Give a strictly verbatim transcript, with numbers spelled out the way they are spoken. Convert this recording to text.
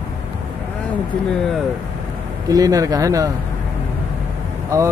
काम cleaner. Cleaner का है ना? और।